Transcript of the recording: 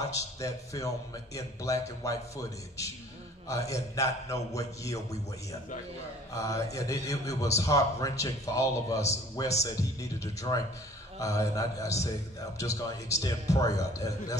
Watch that film in black and white footage and not know what year we were in. And it was heart-wrenching for all of us. Wes said he needed a drink. And I said, I'm just going to extend prayer. That's